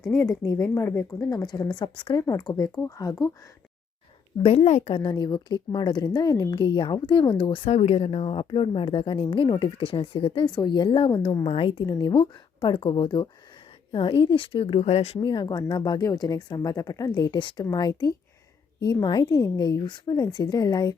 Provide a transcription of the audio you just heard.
ಅದಕ್ಕೆ ನೀವೇನು ಮಾಡಬೇಕು ಅಂದರೆ ನಮ್ಮ ಚಾನಲ್ನ ಸಬ್ಸ್ಕ್ರೈಬ್ ಮಾಡ್ಕೋಬೇಕು ಹಾಗೂ ಬೆಲ್ ಐಕನ್ನ ನೀವು ಕ್ಲಿಕ್ ಮಾಡೋದ್ರಿಂದ ನಿಮಗೆ ಯಾವುದೇ ಒಂದು ಹೊಸ ವಿಡಿಯೋ ನಾನು ಅಪ್ಲೋಡ್ ಮಾಡಿದಾಗ ನಿಮಗೆ ನೋಟಿಫಿಕೇಷನ್ ಸಿಗುತ್ತೆ. ಸೊ ಎಲ್ಲ ಒಂದು ಮಾಹಿತಿನೂ ನೀವು ಪಡ್ಕೋಬೋದು. ಇದಿಷ್ಟು ಗೃಹಲಕ್ಷ್ಮಿ ಹಾಗೂ ಅನ್ನಭಾಗ್ಯ ಯೋಜನೆಗೆ ಸಂಬಂಧಪಟ್ಟ ಲೇಟೆಸ್ಟ್ ಮಾಹಿತಿ. ಈ ಮಾಹಿತಿ ನಿಮಗೆ ಯೂಸ್ಫುಲ್ ಅನಿಸಿದರೆ ಲೈಕ್.